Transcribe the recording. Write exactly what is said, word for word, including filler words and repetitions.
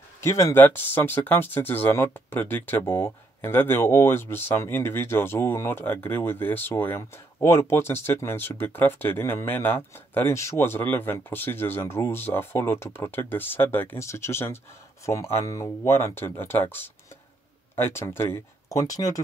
Given that some circumstances are not predictable and that there will always be some individuals who will not agree with the S O M, all reports and statements should be crafted in a manner that ensures relevant procedures and rules are followed to protect the S A D C institutions from unwarranted attacks. Item three. Continue to